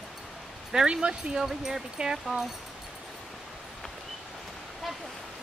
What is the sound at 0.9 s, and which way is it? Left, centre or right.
Speech, centre.